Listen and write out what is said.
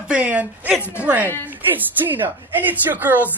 Van, it's Brent, it's Tina, and it's your girl.